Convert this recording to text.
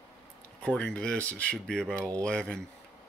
According to this, it should be about 11.